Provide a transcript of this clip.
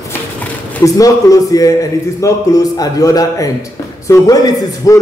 It's not closed here and it is not closed at the other end. So when it is hollow,